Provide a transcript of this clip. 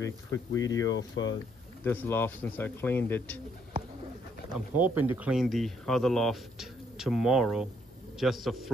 A quick video of this loft since I cleaned it. I'm hoping to clean the other loft tomorrow, just the floor.